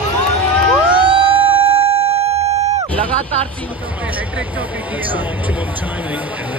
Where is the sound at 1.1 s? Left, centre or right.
Centre.